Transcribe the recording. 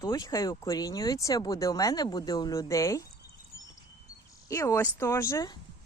Хай укорінюються, буде у мене, буде у людей. І ось теж.